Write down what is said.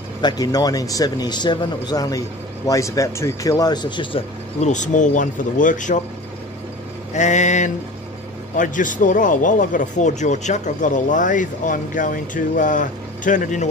Back in 1977, it was only weighs about 2 kilos. It's just a little small one for the workshop. And I just thought, oh, well, I've got a 4-jaw chuck, I've got a lathe, I'm going to turn it into